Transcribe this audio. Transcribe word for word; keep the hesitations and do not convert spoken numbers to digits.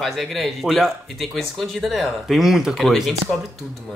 Fase é grande. E, olhar... tem, e tem coisa escondida nela. Tem muita coisa. Quero ver quem descobre tudo, mano.